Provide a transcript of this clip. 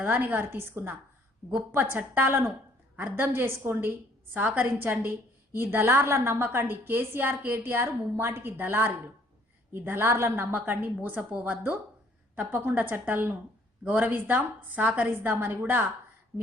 ప్రధాని గారు తీసుకున్న గొప్ప చట్టాలను అర్థం చేసుకోండి, సహకరించండి. ఈ దళార్లను నమ్మకండి. కేసీఆర్, కేటీఆర్ ముమ్మాటికి దళారులు. ఈ దళార్లను నమ్మకండి, మోసపోవద్దు. తప్పకుండా చట్టాలను గౌరవిద్దాం, సహకరిద్దామని కూడా.